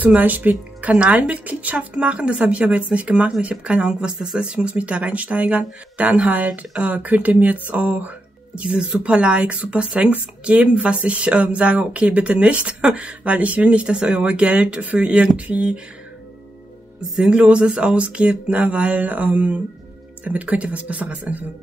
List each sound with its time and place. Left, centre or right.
0.2 s speech: right
1.3 s speech: right
8.5 s speech: centre
17.2 s speech: right